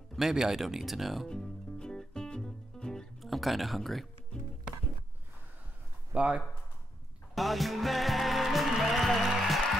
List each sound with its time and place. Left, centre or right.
0.1 s speech: centre
1.2 s music: centre
6.1 s speech: centre
7.3 s music: centre